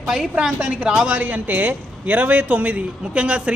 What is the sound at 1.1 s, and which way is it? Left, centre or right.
A man's voice, right.